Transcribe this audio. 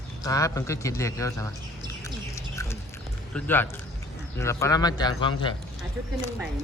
ตาเป็นก็จิตเล็กแล้วใช่ไหม สุดยอด นี่แหละปรมาจารย์ของแท้ หาชุดขึ้นหนึ่งใบ